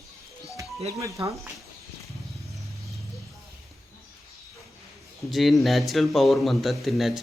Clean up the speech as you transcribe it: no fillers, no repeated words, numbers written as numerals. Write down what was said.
एक मिनिट थांब. जे नॅचरल पॉवर म्हणतात ते नॅचरल.